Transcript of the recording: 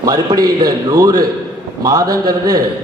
மறுபடியும் இந்த 100 மாதங்கிறது.